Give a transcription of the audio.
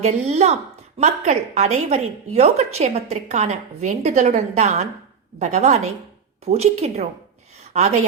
எல்லாம் மக்கள் அனைவரின் யோகக்ஷேமத்திற்கான வேண்டுதலுடன் தான் பகவானை பூஜிக்கின்றோம். ஆகையால்.